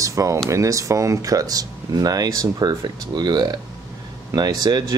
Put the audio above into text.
Foam, and this foam cuts nice and perfect. Look at that. Nice edges.